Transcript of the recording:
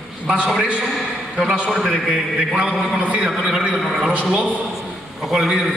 Va sobre eso. Tenemos la suerte de que una voz muy conocida, Toni Garrido, nos regaló su voz, lo cual el vídeo.